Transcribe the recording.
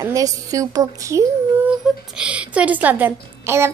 And they're super cute. So I just love them. I love.